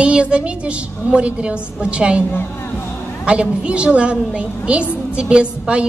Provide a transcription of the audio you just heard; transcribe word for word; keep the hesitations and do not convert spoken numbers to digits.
Ее заметишь в море грез случайно. О любви желанной песнь тебе спою.